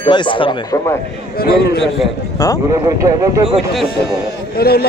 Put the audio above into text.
الله يسخر ليه. ها؟